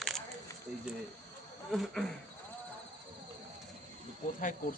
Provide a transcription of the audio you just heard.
এই যে কোথায়।